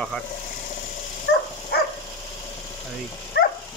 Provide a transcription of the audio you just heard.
Bajar. Ahí.